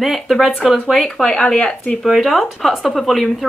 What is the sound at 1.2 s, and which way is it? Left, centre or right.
Speech, centre.